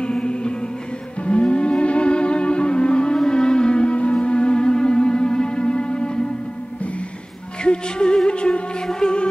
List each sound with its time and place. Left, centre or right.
0.0 s music: left
7.6 s music: left